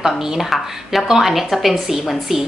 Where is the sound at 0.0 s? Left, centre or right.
Centre.